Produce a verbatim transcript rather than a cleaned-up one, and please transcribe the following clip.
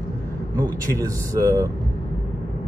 Ну, через...